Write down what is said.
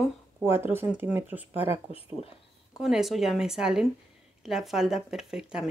4 centímetros para costura. Con eso ya me salen la falda perfectamente.